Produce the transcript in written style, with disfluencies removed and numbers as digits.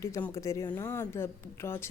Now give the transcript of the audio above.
நமக்கு தெரியும்னா, அந்த.